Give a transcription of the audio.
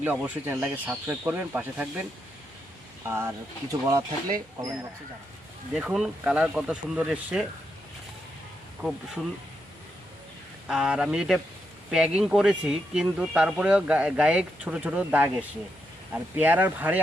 অবশ্যই চ্যানেলটাকে সাবস্ক্রাইব করবেন, পাশে থাকবেন। আর কিছু বলার থাকলে কমেন্ট বক্সে জানাবেন। দেখুন কালার কত সুন্দর এসছে, খুব সুন্দর। আর আমি এটা প্যাকিং করেছি, কিন্তু তারপরেও গায়ে ছোট ছোট দাগ এসছে। আর পেয়ারার ভারে।